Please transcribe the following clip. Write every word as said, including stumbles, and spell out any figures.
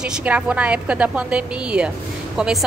Gente gravou na época da pandemia. Começamos.